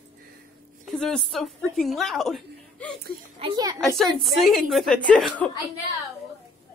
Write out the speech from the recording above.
Because it was so freaking loud. I can't. I started singing with it too. I know.